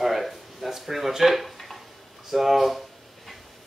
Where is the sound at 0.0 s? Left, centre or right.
Centre.